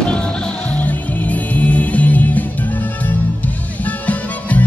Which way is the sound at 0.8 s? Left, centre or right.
Left.